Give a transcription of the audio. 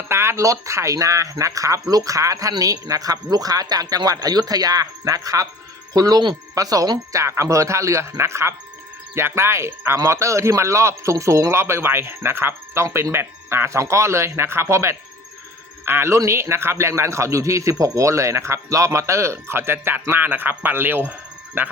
ตาร์ทรถไถนานะครับ ลูกค้าท่านนี้นะครับ ลูกค้าจากจังหวัดอยุธยานะครับ คุณลุงประสงค์จากอำเภอท่าเรือนะครับ อยากได้มอเตอร์ที่มันรอบสูงๆรอบไวๆนะครับ ต้องเป็นแบตสองก้อนเลยนะครับ เพราะแบต รุ่นนี้นะครับ แรงดันเขาอยู่ที่ 16 โวลต์เลยนะครับ รอบมอเตอร์เขาจะจัดมากนะครับ ปั่นเร็ว